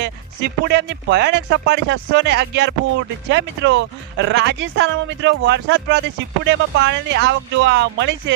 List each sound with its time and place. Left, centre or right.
0.6 s speech: right